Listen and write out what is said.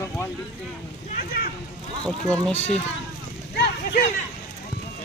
Goalkeeper Messi.